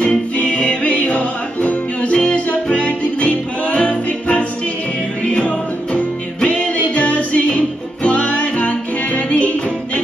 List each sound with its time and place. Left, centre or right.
0.4 s music: left